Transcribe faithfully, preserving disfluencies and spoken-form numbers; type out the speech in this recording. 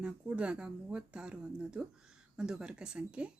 ಕೂಡಿದಾಗ ಮೂವತ್ತಾರು ಅನ್ನೋದು ಒಂದು ವರ್ಗ ಸಂಖ್ಯೆ